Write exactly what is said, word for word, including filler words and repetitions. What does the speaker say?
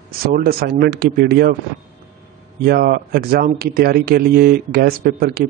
Solved assignment की P D F या exam की तैयारी के लिए गैस पेपर की।